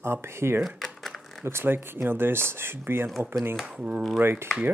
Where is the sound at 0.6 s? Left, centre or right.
Centre.